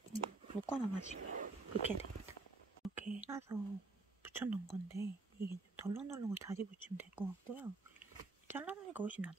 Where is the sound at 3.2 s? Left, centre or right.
Centre.